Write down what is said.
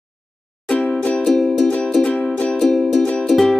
(no speech)